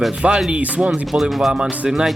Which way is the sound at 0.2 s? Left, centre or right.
Right.